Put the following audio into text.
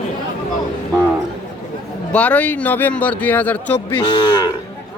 12ই November 2024।